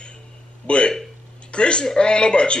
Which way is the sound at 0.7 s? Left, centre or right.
Left.